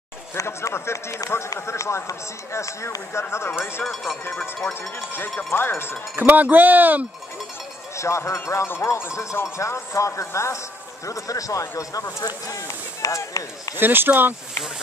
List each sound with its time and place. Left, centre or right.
0.4 s speech: left
3.8 s speech: centre
5.5 s speech: left
6.1 s speech: right
7.9 s speech: left
8.6 s speech: left
11.1 s speech: left
12.4 s a sound: left
13.7 s speech: right